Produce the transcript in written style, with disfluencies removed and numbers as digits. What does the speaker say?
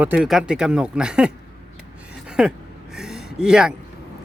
บ่ถืกกันติกับนกนะ เอี้ยง